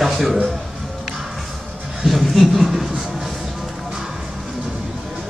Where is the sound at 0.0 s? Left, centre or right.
Centre.